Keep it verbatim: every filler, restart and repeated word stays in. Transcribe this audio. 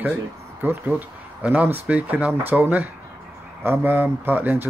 Okay, good, good. And I'm speaking, I'm Tony. I'm um, part of the engineering.